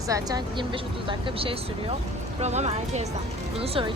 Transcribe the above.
Zaten 25-30 dakika bir şey sürüyor Roma merkezden. Bunu söyleyeyim.